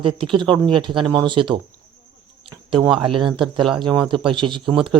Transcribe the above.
ते तिकीट काढून या ठिकाणी माणूस येतो, तेव्हा आल्यानंतर त्याला जेव्हा ते पैशाची किंमत कळते.